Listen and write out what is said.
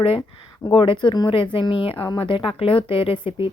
गोडे चुरमुरे जे मी मध्ये टाकले होते रेसिपी.